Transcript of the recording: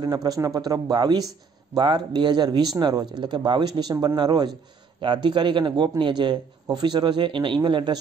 પ્રશ્નપત્ર 22/12/2020ના રોજ, એટલે કે 22 ડિસેમ્બરના રોજ આધિકારિક અને ગોપનીય જે ઓફિસરો છે એના ઈમેલ એડ્રેસ.